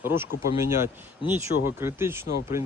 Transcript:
Рожку поміняти. Нічого критичного, в принципі.